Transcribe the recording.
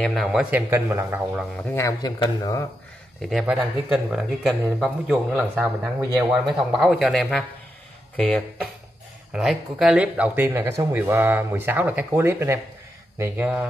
Em nào mới xem kênh mà lần đầu, lần thứ hai cũng xem kênh nữa thì anh em phải đăng ký kênh, và đăng ký kênh thì bấm cái chuông nữa, lần sau mình đăng video qua mới thông báo cho anh em ha. Thì hồi nãy của cái clip đầu tiên là cái số 16 là cái cuối clip anh em. Thì.